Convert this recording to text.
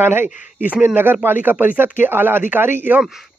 है। इसमें नगर पालिका परिषद के आला अधिकारी एवं।